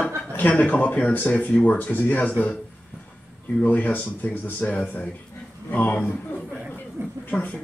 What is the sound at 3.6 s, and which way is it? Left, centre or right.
A man's voice, left.